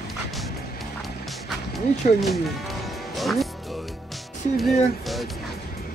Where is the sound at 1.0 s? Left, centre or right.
Centre.